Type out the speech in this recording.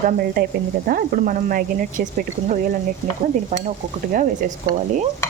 Melt అయిపోయింది కదా. ఇప్పుడు మనం మ్యారినేట్ చేసి పెట్టుకున్న రొయ్యలన్నింటినీ కూడా దీనిపైన ఒక్కొక్కటిగా వేసేసుకోవాలి.